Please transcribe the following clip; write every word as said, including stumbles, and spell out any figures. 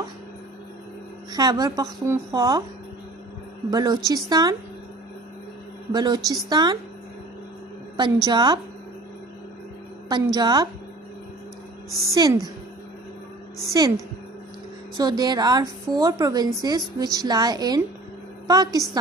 Khyber Pakhtunkhwa, Balochistan, Balochistan, Punjab, Punjab, Sindh, Sindh. So there are four provinces which lie in Pakistan.